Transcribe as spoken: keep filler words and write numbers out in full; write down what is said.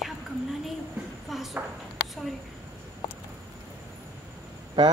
आप कमला नहीं हो, वासु, सॉरी।